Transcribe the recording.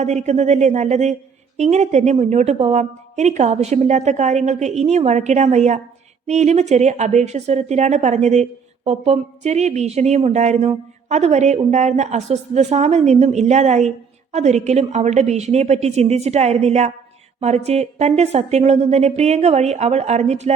ിരിക്കുന്നതല്ലേ നല്ലത്. ഇങ്ങനെ തന്നെ മുന്നോട്ട് പോവാം. എനിക്കാവശ്യമില്ലാത്ത കാര്യങ്ങൾക്ക് ഇനിയും വഴക്കിടാൻ വയ്യ. നീലിമ ചെറിയ അപേക്ഷ സ്വരത്തിലാണ് പറഞ്ഞത്. ഒപ്പം ചെറിയ ഭീഷണിയും ഉണ്ടായിരുന്നു. അതുവരെ ഉണ്ടായിരുന്ന അസ്വസ്ഥത സാമിൽ നിന്നും ഇല്ലാതായി. അതൊരിക്കലും അവളുടെ ഭീഷണിയെപ്പറ്റി ചിന്തിച്ചിട്ടായിരുന്നില്ല. മറിച്ച് തന്റെ സത്യങ്ങളൊന്നും തന്നെ പ്രിയങ്ക വഴി അവൾ അറിഞ്ഞിട്ടില്ല.